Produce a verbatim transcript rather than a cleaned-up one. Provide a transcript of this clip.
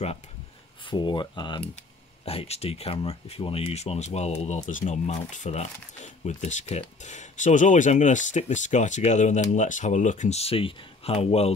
Strap for um, a H D camera if you want to use one as well, although there's no mount for that with this kit. So as always, I'm gonna stick this guy together and then let's have a look and see how well